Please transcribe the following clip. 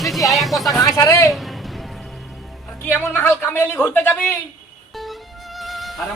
এক বস্তা ঘাস আরে আর কি এমন মাহাল কামে এলি ঘুরতে যাবি? আর।